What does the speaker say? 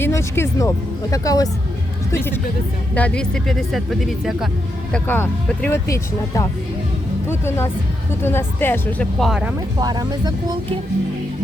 Віночки знов. Отака ось штучечка. 250. Да, 250, подивіться, яка така патріотична, так. Тут у нас теж уже парами заколки.